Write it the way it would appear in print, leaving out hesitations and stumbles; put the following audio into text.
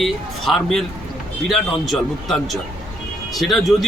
ফার্মের বিরাট অঞ্চল, মুক্তাঞ্চল, সেটা যদি।